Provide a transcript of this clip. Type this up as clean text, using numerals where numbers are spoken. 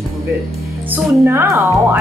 Move it. So now